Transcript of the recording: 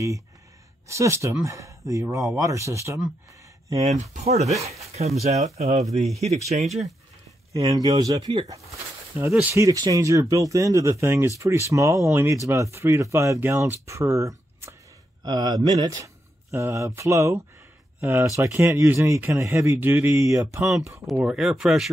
System, the raw water system, and part of it comes out of the heat exchanger and goes up here. Now this heat exchanger built into the thing is pretty small, only needs about 3 to 5 gallons per minute flow. So I can't use any kind of heavy duty pump or air pressure.